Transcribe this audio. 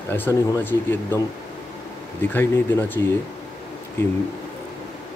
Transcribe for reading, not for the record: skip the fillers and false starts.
ऐसा नहीं होना चाहिए कि एकदम दिखाई नहीं देना चाहिए कि।